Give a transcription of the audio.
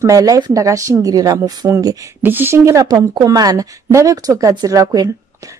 My life ndakashingirira mufunge, ndichishingirira pamukomana, ndave kutogadzirira kuenda.